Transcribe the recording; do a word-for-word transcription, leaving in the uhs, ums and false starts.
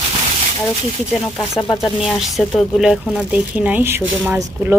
আরও কি কি যেন কাঁচা বাজার নিয়ে আসছে, তো ওগুলো এখনো দেখি নাই, শুধু মাছগুলো।